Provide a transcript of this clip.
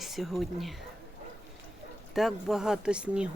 Сьогодні так багато снігу.